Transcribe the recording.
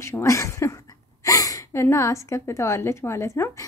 ማለት ነው እና አስከፍተዋለች ማለት ነው።